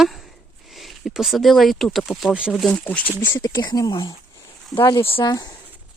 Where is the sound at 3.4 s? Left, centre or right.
Left.